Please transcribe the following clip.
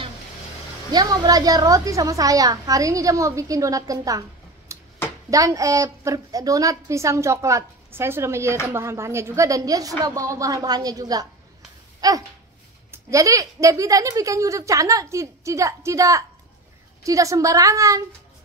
Dia mau belajar roti sama saya. Hari ini dia mau bikin donat kentang dan donat pisang coklat. Saya sudah menyediakan bahan-bahannya juga dan dia sudah bawa bahan-bahannya juga. Jadi Devita ini bikin YouTube channel tidak sembarangan.